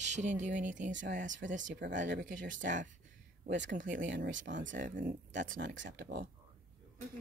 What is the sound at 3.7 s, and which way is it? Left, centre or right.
A woman's voice, right.